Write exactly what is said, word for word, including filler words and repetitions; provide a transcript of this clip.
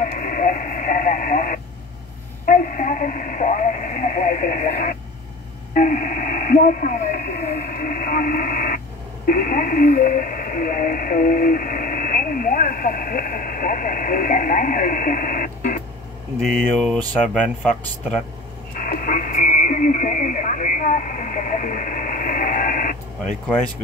D S seven Romeo. Five seven to all of you, mabuhay kayong lahat. And small tower signals is on. We continue, we are so any more from D S seven, eight, and nine urgent. D U seven Foxtrot. D U seven Foxtrot in the heavy. Likewise.